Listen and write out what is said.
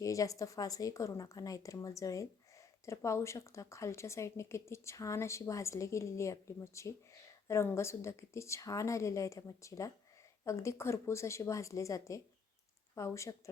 जास्त फासही करू नका, नाहीतर मग जळेल. तर पाहू शकता खालच्या साईडने किती छान अशी भाजली गेलेली आहे आपली मच्छी. रंगसुद्धा किती छान आलेला आहे त्या मच्छीला, अगदी खरपूस अशी भाजली जाते. पाहू शकता.